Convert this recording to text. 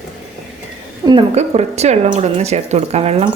നമുക്ക് കുറച്ച് വെള്ളം കൂടെ ഒന്ന് ചേർത്ത് കൊടുക്കാം. വെള്ളം.